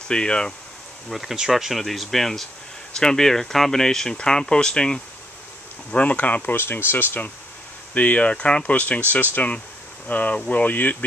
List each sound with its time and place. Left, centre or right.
0.1 s speech: centre
1.3 s speech: centre
5.9 s speech: left
6.5 s speech: left
7.9 s speech: left